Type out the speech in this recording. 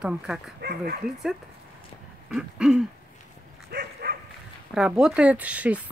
Он как выглядит. Работает с